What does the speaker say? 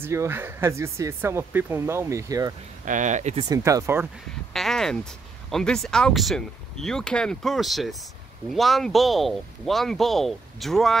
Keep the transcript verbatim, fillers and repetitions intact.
You, as you see, some of people know me here. Uh, it is in Telford, and on this auction you can purchase one ball, one ball dry.